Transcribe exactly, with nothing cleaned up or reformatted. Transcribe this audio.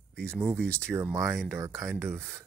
These movies to your mind are kind of